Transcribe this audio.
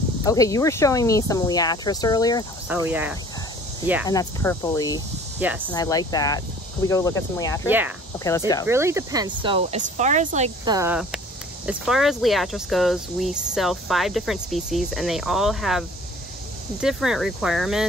Okay, you were showing me some liatris earlier. Oh yeah. Yeah. And that's purpley. Yes. And I like that. Can we go look at some liatris? Yeah. Okay, let's go. It really depends. So as far as like as far as liatris goes, we sell 5 different species and they all have different requirements.